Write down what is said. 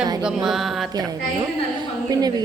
മുഖം മാത്രം. ആയിരുന്നു. പിന്നെ.